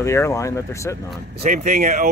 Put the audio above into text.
The airline that they're sitting on. Same thing.